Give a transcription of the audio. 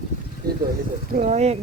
સીધો સીધો. એક.